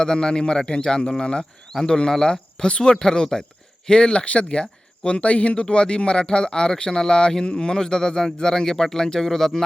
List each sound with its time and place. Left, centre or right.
0.0 s speech: centre